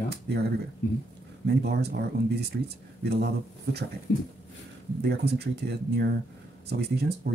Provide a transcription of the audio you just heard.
They are everywhere. Many bars are on busy streets with a lot of foot traffic. They are concentrated near subway stations or